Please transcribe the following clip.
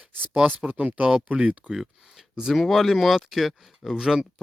з паспортом та ополіткою. Зимувалі матки вже.